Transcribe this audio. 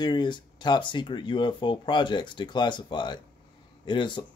Serious top secret UFO projects declassified. It is